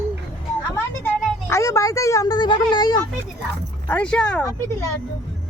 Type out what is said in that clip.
আইও বাড়িতে আইও, আমরা যাইবা না, আইও। আরিশা। দিলাম।